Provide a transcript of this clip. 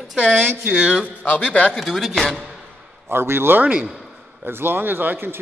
Thank you. I'll be back to do it again. Are we learning? As long as I continue.